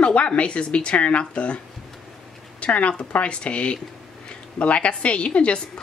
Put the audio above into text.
Know why Macy's be tearing off the price tag. But like I said, you can just